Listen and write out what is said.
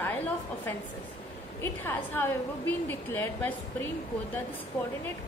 Trial of offences. It has, however, been declared by Supreme Court that the subordinate